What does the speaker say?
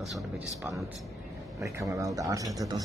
Dat is wel een beetje spannend. Maar ik ga me wel daar zetten. Dat